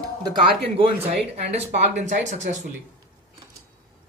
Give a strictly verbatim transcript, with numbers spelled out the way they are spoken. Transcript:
The car can go inside and is parked inside successfully.